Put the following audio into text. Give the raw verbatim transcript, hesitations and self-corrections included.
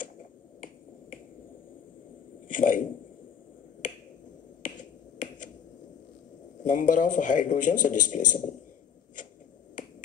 By number of hydrogens displaceable.